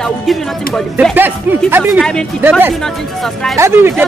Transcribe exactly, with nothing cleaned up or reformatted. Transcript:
That will give you nothing but the, The best. Mm, Keep every week. subscribing. It costs The best. you nothing to subscribe. Every week.